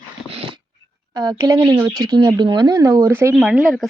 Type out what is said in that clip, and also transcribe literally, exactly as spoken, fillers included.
கிழங்கு நீங்கள் வச்சுருக்கீங்க அப்படிங்கும்போது அந்த ஒரு சைடு மண்ணில் இருக்க.